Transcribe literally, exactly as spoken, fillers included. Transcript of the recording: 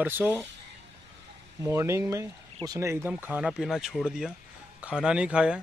परसों मॉर्निंग में उसने एकदम खाना पीना छोड़ दिया, खाना नहीं खाया।